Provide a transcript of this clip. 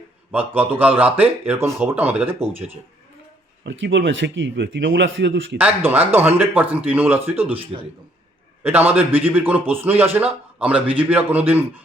বা গতকাল রাতে এরকম খবরটা আমাদের কাছে পৌঁছেছে। মানে কি বলবেন, সে কি তৃণমূল আশ্রিত দুষ্কৃতী? একদম একদম 100% তৃণমূল আশ্রিত দুষ্কৃতী। এটা আমাদের বিজেপির কোনো প্রশ্নই আসে না। আমরা বিজেপিরা কোনোদিন